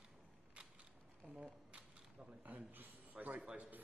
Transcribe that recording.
One more. Lovely. And just straight. Face to face, please.